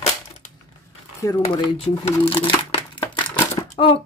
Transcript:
Che rumoreggi incredibili. Ok.